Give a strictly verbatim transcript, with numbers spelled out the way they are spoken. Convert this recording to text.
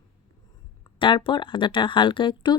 তারপর আদাটা হালকা একটু।